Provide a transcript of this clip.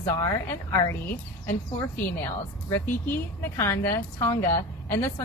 Czar and Artie, and 4 females, Rafiki, Nakanda, Tonga, and this one